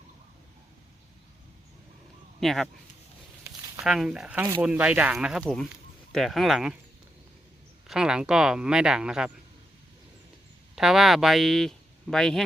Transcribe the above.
เนี่ยครับ ข้างบนใบด่างนะครับผม แต่ข้างหลังก็ไม่ด่างนะครับ ถ้าว่าใบแห้ง